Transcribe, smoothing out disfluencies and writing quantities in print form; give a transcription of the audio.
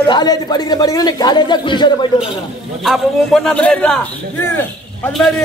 College படிக்கிற காலேஜா குடிசேர போயிட்டு வராங்க. அப்ப உன் பொண்ணு அந்த மாதிரி தான். அது மாதிரி.